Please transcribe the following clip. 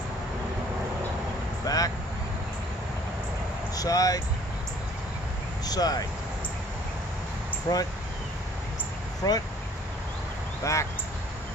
Back, side, side, front, front, back.